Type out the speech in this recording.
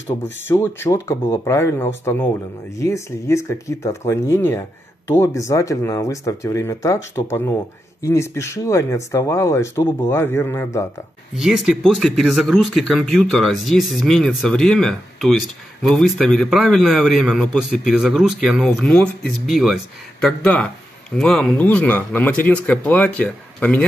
Чтобы все четко было правильно установлено. Если есть какие-то отклонения, то обязательно выставьте время так, чтобы оно и не спешило, не отставало, и чтобы была верная дата. Если после перезагрузки компьютера здесь изменится время, то есть вы выставили правильное время, но после перезагрузки оно вновь сбилось, тогда вам нужно на материнской плате поменять.